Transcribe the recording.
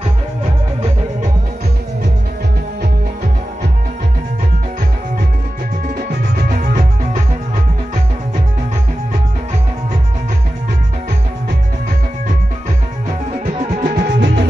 (no speech)